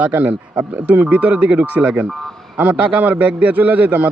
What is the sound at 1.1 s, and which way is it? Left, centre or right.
A man's voice, right.